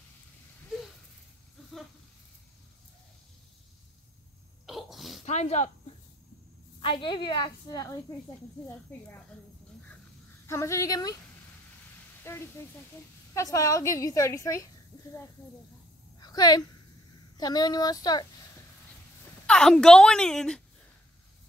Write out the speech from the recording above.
Time's up. I gave you accidentally 3 seconds because I figure out what he was doing. How much did you give me? 33 seconds. That's fine, I'll give you 33. Because I accidentally did that. Okay. Tell me when you want to start. I'm going in.